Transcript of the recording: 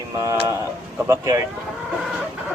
Mga kabakyard.